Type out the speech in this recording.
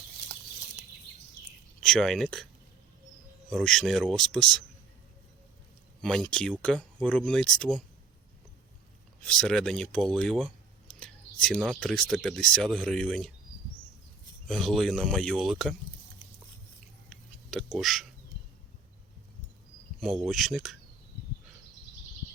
Чайник, ручний розпис, Маньківка виробництво. Всередині полива. Ціна 350 гривень. Глина майолика. Також молочник.